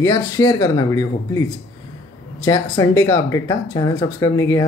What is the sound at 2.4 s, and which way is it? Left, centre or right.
Speech, centre.